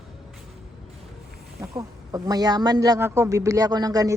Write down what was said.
Ako, pag mayaman lang ako, bibili ako ng ganito.